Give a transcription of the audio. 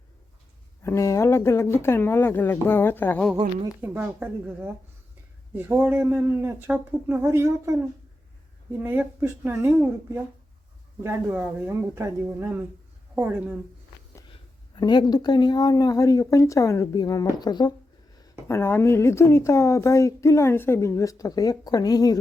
અને અલગ અલગ દુકાનમાં અલગ અલગ ભાવ હતા. હો હો મેં ભાવ કરી દીધો હતો. 16 mmના 6 ફૂટનો હરિયો હતો ને, એને એક પીસના 90 રૂપિયા. જાડો આવે, અંગૂઠા જેવો નામે, 16 mm. અને એક દુકાને આના હરિયો 55 રૂપિયામાં મળતો હતો. અને આ મેં લીધું ને તો ભાઈ કિલ્લાની હિસાબે વેચતો હતો 180.